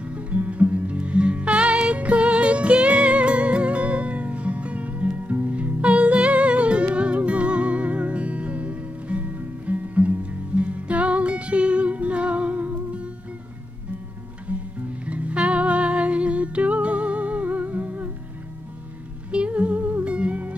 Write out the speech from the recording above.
I could give a little more. Don't you know how I adore you?